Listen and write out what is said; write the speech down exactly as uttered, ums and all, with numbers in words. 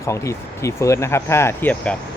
ของ T T First นะครับ ถ้าเทียบกับ